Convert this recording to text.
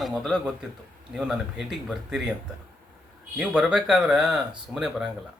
ಮೊದಲೇ ಗೊತ್ತಿತ್ತು ನೀವು ನನ್ನ ಭೇಟಿಗೆ ಬರ್ತೀರಿ ಅಂತ. ನೀವು ಬರಬೇಕಾದ್ರೆ ಸುಮ್ಮನೆ ಬರಂಗಿಲ್ಲ.